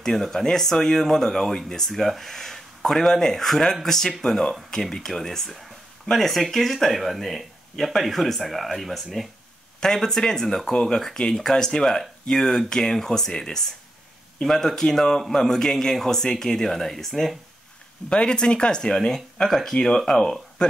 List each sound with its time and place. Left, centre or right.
0.0 s a man's voice: centre
9.9 s a man's voice: centre
18.1 s a man's voice: left